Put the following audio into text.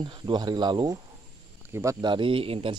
2 hari lalu akibat dari intensitas.